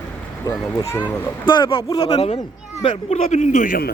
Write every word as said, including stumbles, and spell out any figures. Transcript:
Bana boş ver abi. Dayı bak burada ben, Sigara benim. Ben burada birini döveceğim ben.